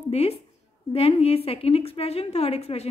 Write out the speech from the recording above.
This, then ये second expression, third expression.